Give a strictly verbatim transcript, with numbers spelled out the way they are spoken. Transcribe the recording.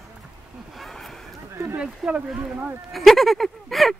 बेइज्जती वाला वीडियो बना।